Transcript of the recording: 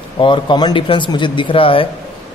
और common difference मुझे दिख रहा है।